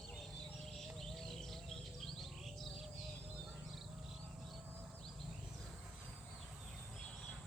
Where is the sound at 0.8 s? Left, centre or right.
Centre.